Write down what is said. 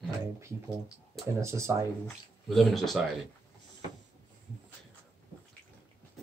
By people in a society. We live in a society.